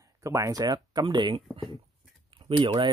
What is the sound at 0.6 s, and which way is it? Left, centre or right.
Speech, right.